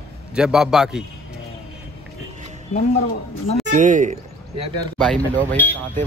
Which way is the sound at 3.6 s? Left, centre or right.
Right.